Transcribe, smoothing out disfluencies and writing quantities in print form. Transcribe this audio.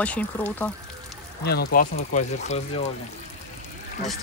Очень круто. Не, ну классно такое озерцо сделали.